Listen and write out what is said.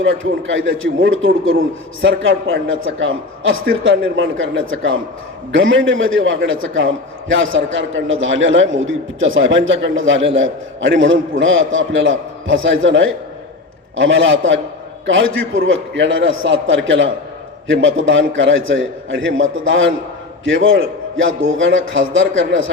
ठेवून कायद्याची मोडतोड करून सरकार पाडण्याचं काम, अस्थिरता निर्माण करण्याचं काम, घमेंडीमध्ये वागण्याचं काम ह्या सरकारकडनं झालेलं आहे, मोदीच्या साहेबांच्याकडनं झालेलं आहे. आणि म्हणून पुन्हा आता आपल्याला फसायचं नाही. आम्हाला आता काळजीपूर्वक येणाऱ्या 7 तारखेला हे मतदान करायचं आहे आणि हे मतदान केवळ या दोघांना खासदार करण्यासाठी.